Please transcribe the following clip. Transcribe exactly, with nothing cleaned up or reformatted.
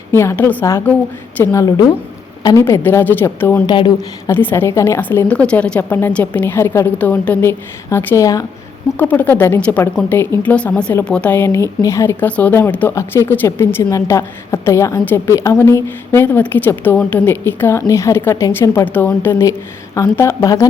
నీ ఆటలు సాగవు చిన్నల్లుడు అని పెద్దిరాజు చెప్తూ ఉంటాడు. అది సరే కానీ అసలు ఎందుకు వచ్చారో చెప్పండి అని చెప్పి నిహారిక అడుగుతూ ఉంటుంది. అక్షయ ముక్కు పుడక ధరించి పడుకుంటే ఇంట్లో సమస్యలు పోతాయని నిహారిక సోదామిడితో అక్షయ్కు చెప్పించిందంట అత్తయ్య అని చెప్పి అవని వేదవతికి చెప్తూ ఉంటుంది. ఇక నిహారిక టెన్షన్ పడుతూ ఉంటుంది. అంతా బాగా.